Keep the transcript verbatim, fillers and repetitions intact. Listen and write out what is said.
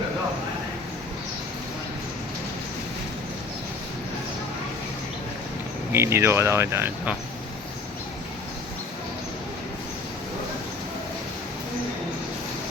ગીદી જોવા જાવ તો.